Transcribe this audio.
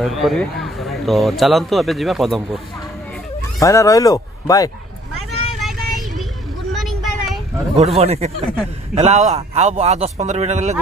କରିବେ। ତ ଚାଲନ୍ତୁ, ଏବେ ଯିବା ପଦମପୁର। ଭାଇନା, ରହିଲୁ, bye. Bye bye, bye bye, good morning, bye bye. Good morning ହେଲା। ଆଉ 10-15 ମିନିଟ୍ ଗଲେ।